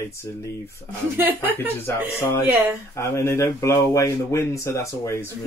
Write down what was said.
To leave packages outside. Yeah. And they don't blow away in the wind, so that's always